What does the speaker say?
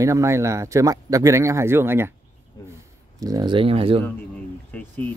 Mấy năm nay là chơi mạnh, đặc biệt anh em Hải Dương anh nhỉ. Ừ. Dưới anh em Hải Dương. Thì chơi xi.